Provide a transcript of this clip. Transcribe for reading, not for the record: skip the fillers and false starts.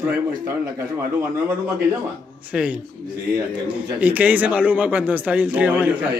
Hemos estado en la casa de Maluma, ¿no es Maluma que llama? Sí. Sí, aquel muchacho. ¿Y qué dice Maluma cuando está ahí el Trío América?